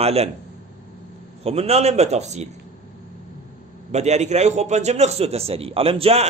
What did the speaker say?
خۆ من ناڵێم بە تەفسیل، بە دیاریکراوی خۆ پەنجەم نەخستۆتە سەری، ئەڵێم جاء.